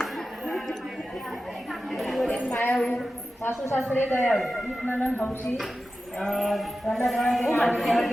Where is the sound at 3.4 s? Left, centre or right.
Left.